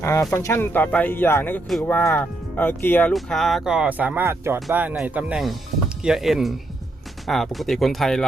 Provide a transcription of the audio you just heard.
ฟังก์ชันต่อไปอีกอย่างนึงก็คือว่าเกียร์ลูกค้าก็สามารถจอดได้ในตำแหน่งเกียร์ N ปกติคนไทยเรา